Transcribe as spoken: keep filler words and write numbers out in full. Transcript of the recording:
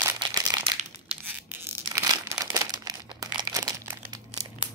(no speech)